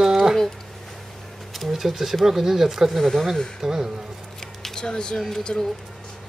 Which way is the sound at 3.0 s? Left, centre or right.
Centre.